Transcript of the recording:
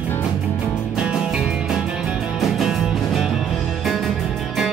(no speech)